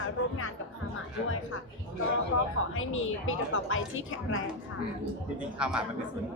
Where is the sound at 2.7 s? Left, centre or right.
Left.